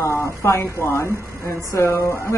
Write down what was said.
find one. And so I'm